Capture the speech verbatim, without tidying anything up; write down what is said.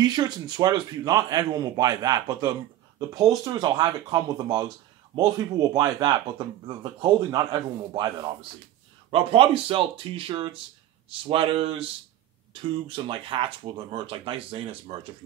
T-shirts and sweaters, people, not everyone will buy that, but the the posters, I'll have it come with the mugs. Most people will buy that, but the, the, the clothing, not everyone will buy that, obviously. But I'll probably sell T-shirts, sweaters, toques, and like hats with the merch, like nice Zainus merch if you